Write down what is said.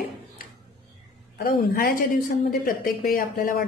आता उन्हाळ्याच्या दिवसांमध्ये प्रत्येक वेळी आपल्याला